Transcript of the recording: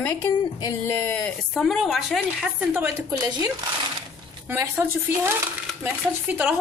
الأماكن السمراء، وعشان يحسن طبقه الكولاجين وما يحصلش فيه ترهل.